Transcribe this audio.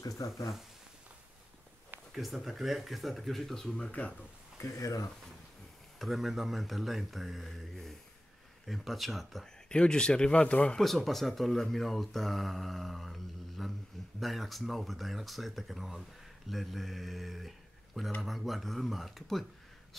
Che è uscita sul mercato, che era tremendamente lenta e impacciata. E oggi sei arrivato a? Poi sono passato alla Minolta, la Dynax 9, Dynax 7, che erano quelle all'avanguardia del marchio. Poi